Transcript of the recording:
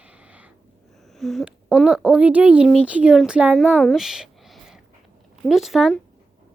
O video 22 görüntülenme almış. Lütfen.